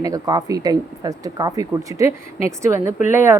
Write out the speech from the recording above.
எனக்கு coffee time. First coffee குடிச்சிட்டு next வந்து பிள்ளையார்.